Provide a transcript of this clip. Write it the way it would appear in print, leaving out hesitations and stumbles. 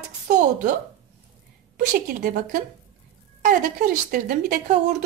Artık soğudu. Bu şekilde bakın. Arada karıştırdım. Bir de kavurdum.